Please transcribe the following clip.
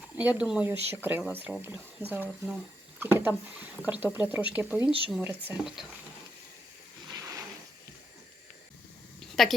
Я думаю, ще крила зроблю заодно. Тільки там картопля трошки по іншому рецепту. Так.